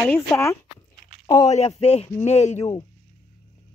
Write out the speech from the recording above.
Finalizar. Olha, vermelho.